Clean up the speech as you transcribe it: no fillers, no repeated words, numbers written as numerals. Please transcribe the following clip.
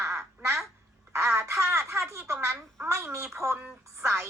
นะ ถ้าที่ตรงนั้นไม่มีโพนใส